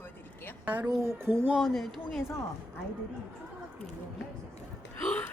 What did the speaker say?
보여드릴게요. 바로 공원을 통해서 아이들이 초등학교 이용을 할 수 있어요.